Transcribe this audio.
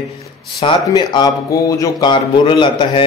साथ में आपको जो कार्बोरल आता है।